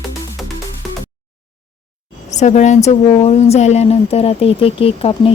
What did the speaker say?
सगळ्यांचं ओवाळून झाल्यानंतर आता इथे केक कापण्याची.